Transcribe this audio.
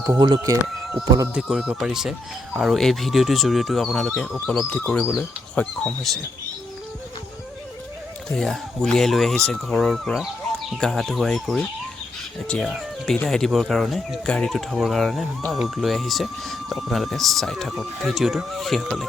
বহুলোকে উপলব্ধি কৰিব পাৰিছে আৰু এই ভিডিঅ'টোৰ জৰিয়তেও আপোনালোকে উপলব্ধি কৰিবলৈ সক্ষম হৈছে। তো এয়া উলিয়াই লৈ আহিছে ঘৰৰ পৰা, গা ধুৱাই কৰি এতিয়া বিদায় দিবৰ কাৰণে, গাড়ীত উঠাবৰ কাৰণে বাবুক লৈ আহিছে। তো আপোনালোকে চাই থাকক ভিডিঅ'টো শেষলৈকে।